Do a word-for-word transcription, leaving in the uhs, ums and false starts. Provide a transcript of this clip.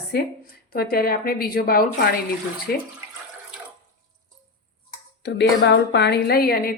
તો અત્યારે આપણે બીજો બાઉલ પાણી લીધું છે. તો બે બાઉલ પાણી લઈ અને